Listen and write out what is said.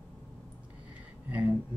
And